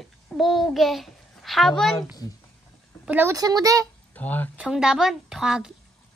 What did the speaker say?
뭐게? 합은 더하기. 뭐라고 친구들? 더하기. 정답은 더하기.